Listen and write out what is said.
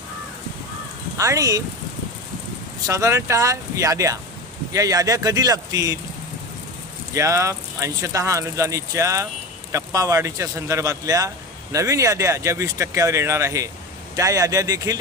आणि साधारणतः याद्या, या याद्या कधी लागतील? ज्या अंशतः अनुदानितच्या टप्पावाढीच्या संदर्भातल्या नवीन याद्या ज्या 20 टक्क्यावर येणार आहे, त्या याद्या देखील.